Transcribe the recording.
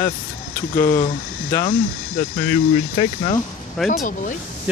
Path to go down that maybe we will take now, right? Probably.